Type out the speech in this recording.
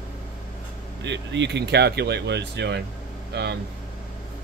You can calculate what it's doing.